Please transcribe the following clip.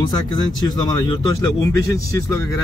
18 число, mana yurtdoshlar, 15 число ga.